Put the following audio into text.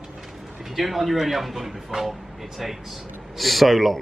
If you're doing it on your own, you haven't done it before, it takes so long.